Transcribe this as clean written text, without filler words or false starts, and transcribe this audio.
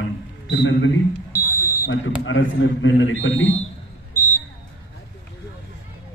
திருநெல்வேலி மற்றும் அரசினர் மேல்நிலைப்பள்ளி.